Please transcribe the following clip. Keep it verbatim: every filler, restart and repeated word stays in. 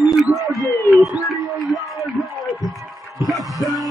New Jersey, thirty-eight yards out. Touchdown.